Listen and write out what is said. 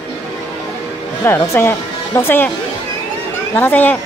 フライは6000円、6000円、7000円。